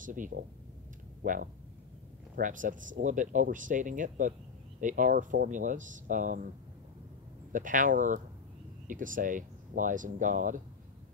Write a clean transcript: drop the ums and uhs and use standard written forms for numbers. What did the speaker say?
Of evil. Well, perhaps that's a little bit overstating it, but they are formulas. The power, you could say, lies in God.